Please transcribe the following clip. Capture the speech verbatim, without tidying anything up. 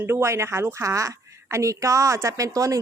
ด้วยนะคะ ลูกค้า อันนี้ก็จะเป็นตัว